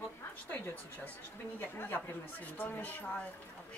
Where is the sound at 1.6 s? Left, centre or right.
Left.